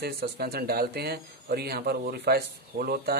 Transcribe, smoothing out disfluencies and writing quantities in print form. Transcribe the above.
Suspension डालते हैं और ये यहाँ पर ओरिफाइस होल होता है।